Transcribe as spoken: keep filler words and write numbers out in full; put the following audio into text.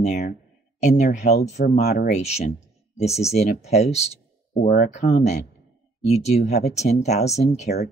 There, and they're held for moderation. This is in a post or a comment. You do have a ten thousand character.